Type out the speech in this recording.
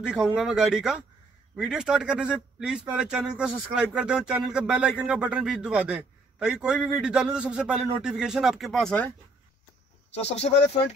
दिखाऊंगा मैं गाड़ी का। वीडियो स्टार्ट करने से प्लीज़ पहले चैनल को सब्सक्राइब कर दें और चैनल का बेल आइकन का बटन भी दबा दें ताकि कोई भी वीडियो डालूं तो सबसे पहले नोटिफिकेशन आपके पास आए। तो सबसे पहले फ्रंट।